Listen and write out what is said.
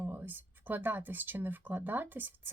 Вкладатись чи не вкладатись в це.